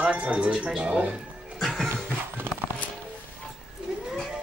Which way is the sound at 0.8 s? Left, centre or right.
Right.